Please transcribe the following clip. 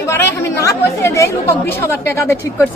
এবারে আমি না কইছে যে এই লোকক 20,000 টাকা দিয়ে ঠিক করছে।